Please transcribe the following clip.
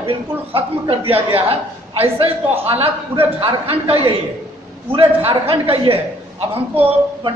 बिल्कुल ख़त्म कर दिया गया है। ऐसे ही तो हालात पूरे झारखंड का यही है, पूरे झारखंड का ये है। अब हमको।